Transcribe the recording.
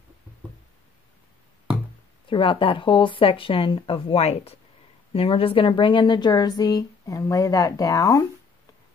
Throughout that whole section of white. And then we're just going to bring in the jersey and lay that down.